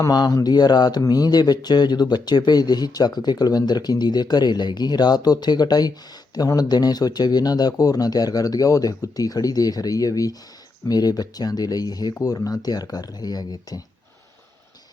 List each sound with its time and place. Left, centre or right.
0.0 s speech: left